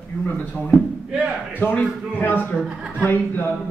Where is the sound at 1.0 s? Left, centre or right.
Centre.